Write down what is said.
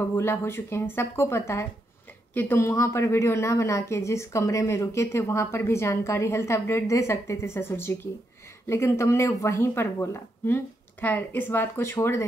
बबूला हो चुके हैं। सबको पता है कि तुम वहाँ पर वीडियो ना बना के जिस कमरे में रुके थे वहाँ पर भी जानकारी, हेल्थ अपडेट दे सकते थे ससुर जी की, लेकिन तुमने वहीं पर बोला। खैर इस बात को छोड़।